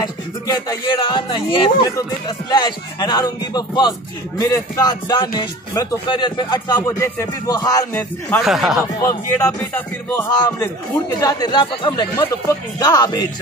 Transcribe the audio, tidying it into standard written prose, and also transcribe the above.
तू कहता ये आना, yes, मैं तो देता slash and I don't give a fuck। मेरे साथ दानिश, मैं तो करियर पे अटका वो जैसे भी वो harness. I don't give a fuck, येड़ा बेटा फिर वो हार्मलेस। उड़ के जाते rappers, I'm like motherfucking garbage।